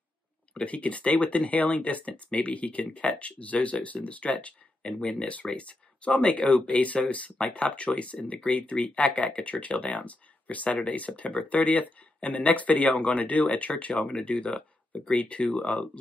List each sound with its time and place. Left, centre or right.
0.7 s speech: left